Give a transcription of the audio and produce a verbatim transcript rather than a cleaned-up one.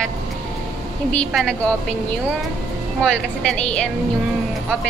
At hindi pa nag-open yung mall kasi ten A M yung open.